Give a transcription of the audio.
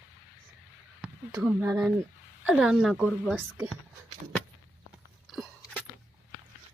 ধুমরা রান্না করবো আজকে।